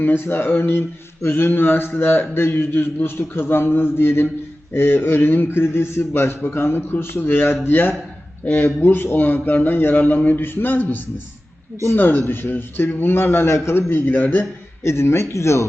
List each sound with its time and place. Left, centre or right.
0.0 s speech: left
14.8 s speech: left